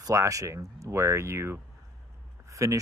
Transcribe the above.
Flashing, where you finish.